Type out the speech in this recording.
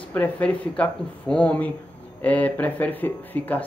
Prefere ficar com fome, prefere ficar